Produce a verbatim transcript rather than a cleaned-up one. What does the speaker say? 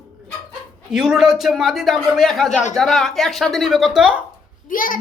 ইউলোটা হচ্ছে মাদি, দাম পড়বে এক হাজার। যারা একসাথে নিবে কত? দুই হাজার।